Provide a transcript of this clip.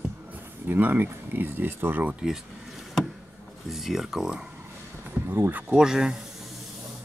Динамик. И здесь тоже вот есть зеркало. Руль в коже.